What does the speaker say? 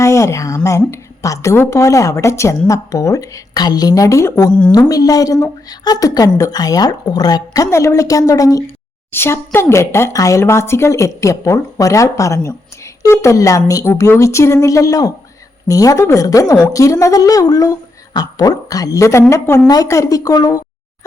രാമൻ പതിവ് പോലെ അവിടെ ചെന്നപ്പോൾ കല്ലിനടിയിൽ ഒന്നുമില്ലായിരുന്നു. അത് കണ്ടു അയാൾ ഉറക്കം നിലവിളിക്കാൻ തുടങ്ങി. ശബ്ദം കേട്ട് അയൽവാസികൾ എത്തിയപ്പോൾ ഒരാൾ പറഞ്ഞു, ഇതെല്ലാം നീ ഉപയോഗിച്ചിരുന്നില്ലല്ലോ, നീ അത് വെറുതെ നോക്കിയിരുന്നതല്ലേ ഉള്ളൂ. അപ്പോൾ കല്ല് തന്നെ പൊന്നായി കരുതിക്കോളൂ.